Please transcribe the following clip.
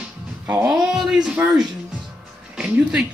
All these versions, and you think